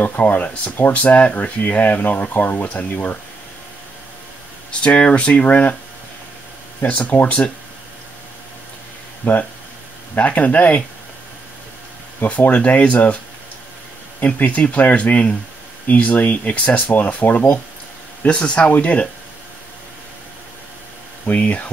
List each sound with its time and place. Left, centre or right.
0.0 s speech: left
0.9 s speech: left
4.6 s speech: left
7.1 s speech: left
9.2 s speech: left
12.2 s speech: left
14.2 s speech: left
18.3 s speech: centre
21.3 s speech: left